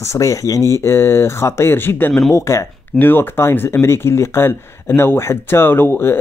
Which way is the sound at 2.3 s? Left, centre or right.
Left.